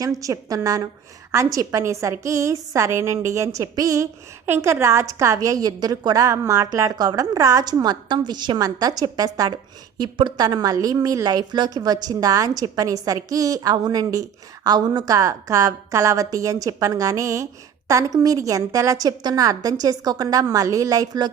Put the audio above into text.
చెప్తున్నాను అని చెప్పనేసరికి సరేనండి అని చెప్పి ఇంకా రాజ్ కావ్య ఇద్దరు కూడా మాట్లాడుకోవడం, రాజ్ మొత్తం విషయం అంతా చెప్పేస్తాడు. ఇప్పుడు తను మళ్ళీ మీ లైఫ్లోకి వచ్చిందా అని చెప్పనేసరికి అవునండి, అవును కళావతి అని చెప్పాను. కానీ తనకు మీరు ఎంతలా చెప్తున్నా అర్థం చేసుకోకుండా మళ్ళీ లైఫ్లోకి.